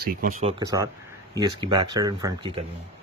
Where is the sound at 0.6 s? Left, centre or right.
Centre.